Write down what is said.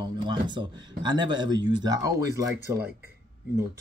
The line. So I never ever used that. I always like to, like, you know,